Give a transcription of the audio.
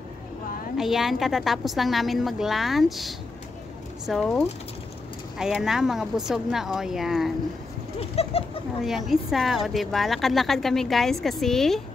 Ayan, katatapos lang namin mag-lunch. So, ayan na, mga busog na. O, yan. O, yung isa. O, diba? Lakad-lakad kami, guys, kasi.